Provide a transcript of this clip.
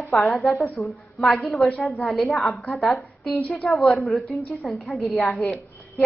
पाळला जात असून मागील वर्षात झालेल्या अपघातात 300च्या वर मृत्यूंची संख्या गेली आहे.